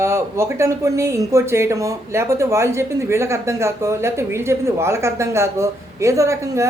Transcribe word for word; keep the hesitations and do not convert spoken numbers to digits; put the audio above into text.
ఒకటి అనుకుని ఇంకోటి చేయటమో, లేకపోతే వాళ్ళు చెప్పింది వీళ్ళకి అర్థం కాకో, లేకపోతే వీళ్ళు చెప్పింది వాళ్ళకి అర్థం కాకో, ఏదో రకంగా.